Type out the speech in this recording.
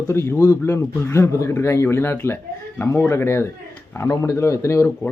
ஒருத்தர் 20 பிள்ளை 30 பிள்ளை பெற்றுக்கிட்டு இருக்காங்க வெளிநாட்டில், நம்ம ஊரில் கிடையாது. ஆண்டவன் எத்தனை பேர்.